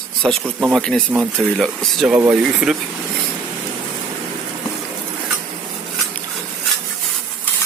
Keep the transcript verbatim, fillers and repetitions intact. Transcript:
Saç kurutma makinesi mantığıyla sıcak havayı üfürüp.